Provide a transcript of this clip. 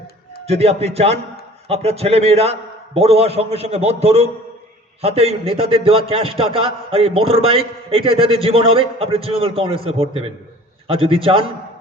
যদি আপনি চান আপনার ছেলে মেয়েরা বড় হওয়ার সঙ্গে সঙ্গে মদ ধরুক, হাতে নেতাদের দেওয়া ক্যাশ টাকা আর এই মোটর বাইক, এইটাই তাদের জীবন হবে, আপনি তৃণমূল কংগ্রেসকে ভোট দেবেন। আর যদি চান